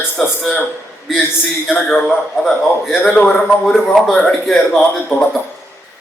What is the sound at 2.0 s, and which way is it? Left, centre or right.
Speech, centre.